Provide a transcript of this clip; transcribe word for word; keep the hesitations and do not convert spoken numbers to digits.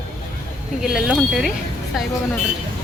ಹಿಂಗೆ ಇಲ್ಲೆಲ್ಲ ಹೊಂಟೇವ್ರಿ. ಸಾಯಿಬಾಬಾ ನೋಡ್ರಿ.